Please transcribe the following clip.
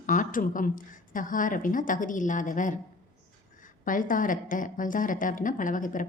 ஆற்றுமுகம். தகார் அப்படின்னா தகுதி இல்லாதவர். பல்தாரத்த, பல்தாரத்த அப்படின்னா பல வகை.